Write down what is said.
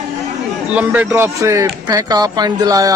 लंबे ड्रॉप से फेंका, पॉइंट दिलाया।